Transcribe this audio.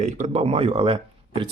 Я їх придбав, маю, але.